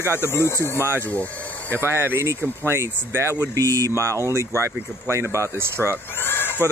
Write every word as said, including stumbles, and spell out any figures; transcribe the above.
Got the Bluetooth module. If I have any complaints, that would be my only gripe and complaint about this truck. For